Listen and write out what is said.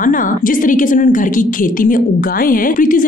जिस तरीके से उन्होंने घर की खेती में उगाए हैं, प्रीति।